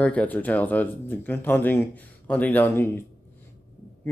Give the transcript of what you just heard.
Catcher channel, so hunting down these.